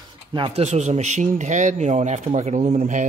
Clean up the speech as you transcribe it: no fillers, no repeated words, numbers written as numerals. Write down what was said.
Now, if this was a machined head, you know, an aftermarket aluminum head,